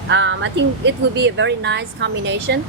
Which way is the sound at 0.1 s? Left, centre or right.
Right.